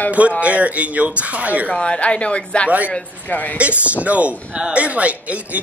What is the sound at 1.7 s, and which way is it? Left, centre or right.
A woman's voice, centre.